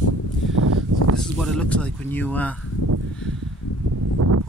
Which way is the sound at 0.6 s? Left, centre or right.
Right.